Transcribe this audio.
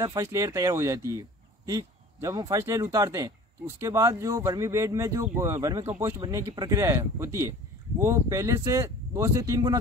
First layer तैयार हो जाती है। ठीक, जब हम फर्स्ट लेयर उतारते हैं तो उसके बाद जो वर्मी बेड में जो वर्मी कंपोस्ट बनने की प्रक्रिया होती है वो पहले से 2 से 3 गुना।